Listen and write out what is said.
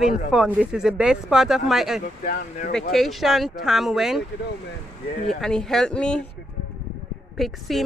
Having fun. This is the best part of my vacation. Tom went and he helped me pick sea.